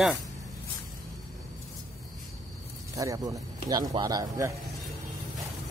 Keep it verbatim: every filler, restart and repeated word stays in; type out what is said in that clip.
Khá đẹp luôn này, nhãn quả đẹp nha.